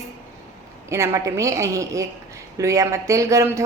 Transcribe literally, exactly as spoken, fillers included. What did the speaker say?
એના માટે મેં અહીં એક લોયામાં તેલ ગરમ થવા.